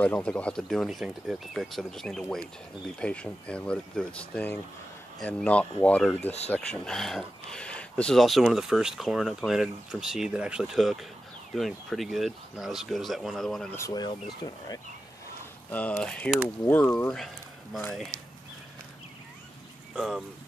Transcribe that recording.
I don't think I'll have to do anything to it to fix it. I just need to wait and be patient and let it do its thing and not water this section. This is also one of the first corn I planted from seed that actually took. Doing pretty good. Not as good as that one other one in the swale, but it's doing all right. Here were my